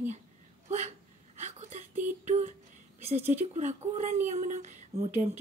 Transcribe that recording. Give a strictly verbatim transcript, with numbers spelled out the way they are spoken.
Wah, aku tertidur. Bisa jadi kura-kura nih yang menang. Kemudian.